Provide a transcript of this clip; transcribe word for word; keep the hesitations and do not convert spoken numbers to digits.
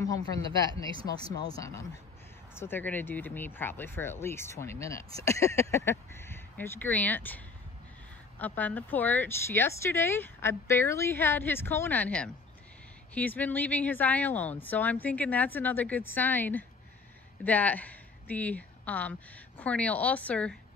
Home from the vet and they smell smells on them. That's what they're gonna do to me probably for at least twenty minutes. Here's Grant up on the porch. Yesterday, I barely had his cone on him. He's been leaving his eye alone. So I'm thinking that's another good sign that the um, corneal ulcer